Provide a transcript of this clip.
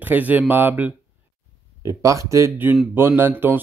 Très aimable et partait d'une bonne intention.